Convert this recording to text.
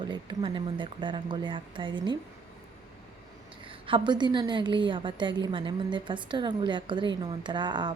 ಇಟ್ಟು ಮನೆ ಮುಂದೆ ಕೂಡ ರಂಗೋಲಿ ಹಾಕ್ತಾಯಿದ್ದೀನಿ. ಹಬ್ಬದ ದಿನವೇ ಆಗಲಿ ಯಾವತ್ತೇ ಆಗಲಿ ಮನೆ ಮುಂದೆ ಫಸ್ಟ್ ರಂಗೋಲಿ ಹಾಕಿದ್ರೆ ಏನೋ ಒಂಥರ.